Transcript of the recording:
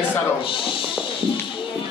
Salone.